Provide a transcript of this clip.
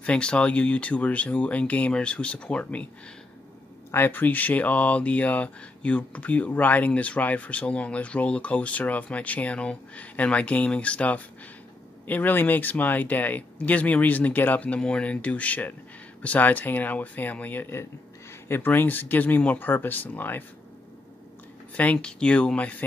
Thanks to all you YouTubers and gamers who support me. I appreciate all the you riding this ride for so long, this roller coaster of my channel and my gaming stuff. It really makes my day. It gives me a reason to get up in the morning and do shit, besides hanging out with family. It gives me more purpose in life. Thank you, my